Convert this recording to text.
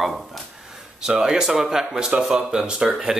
Problem with that. So I guess I'm gonna pack my stuff up and start heading.